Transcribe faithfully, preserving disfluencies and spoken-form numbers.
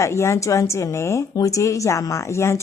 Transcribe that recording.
အရမ်းကျွမ်းကျင်တယ်ငွေကြေးအရာမှာအရမ်း။